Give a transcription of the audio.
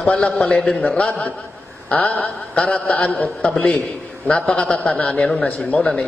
Palapalaya dn rad a karataan o tabligh. Na pakatatanaan iyan on na si Maulana.